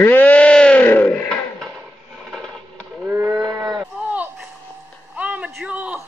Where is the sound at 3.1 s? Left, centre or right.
Right.